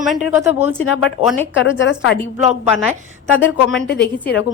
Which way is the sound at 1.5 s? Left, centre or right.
Left.